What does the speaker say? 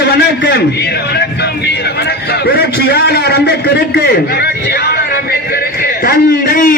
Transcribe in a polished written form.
வணக்கம். புரட்சியாளர் அம்பேத்கருக்கு தந்தை.